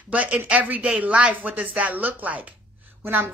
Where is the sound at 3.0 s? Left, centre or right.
Right.